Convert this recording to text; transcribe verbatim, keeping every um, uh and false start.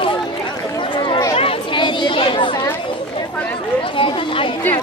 Dude.